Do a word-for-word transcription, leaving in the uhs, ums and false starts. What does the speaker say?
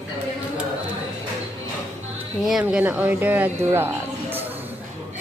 Yeah, I'm gonna order a draught.